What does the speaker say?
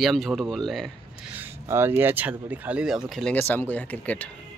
ये हम झूठ बोल रहे हैं। और ये छत पूरी खाली, अब खेलेंगे शाम को यहाँ क्रिकेट।